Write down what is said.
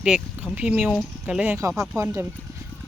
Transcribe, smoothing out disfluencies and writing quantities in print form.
ด็กๆของพี่มิวก็เลยให้เขาพักผ่อนจ้ะ